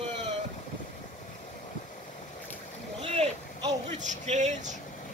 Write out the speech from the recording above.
Morrer ao Rui dos Queijos.